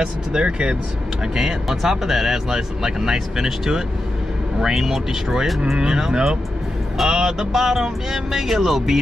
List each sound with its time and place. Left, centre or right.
0.0 s speech: right